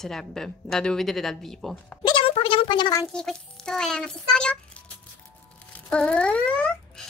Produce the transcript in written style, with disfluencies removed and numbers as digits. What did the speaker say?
Piacerebbe, la devo vedere dal vivo. Vediamo un po', andiamo avanti. Questo è un accessorio. Oh!